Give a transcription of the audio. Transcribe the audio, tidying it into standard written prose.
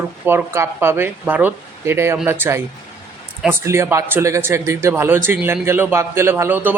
পর কাপ পাবে ভারত, এটাই আমরা চাই। অস্ট্রেলিয়া বাদ চলে গেছে, একদিক দিয়ে ভালো হয়েছে। ইংল্যান্ড গেলেও বাদ গেলে ভালো হতো।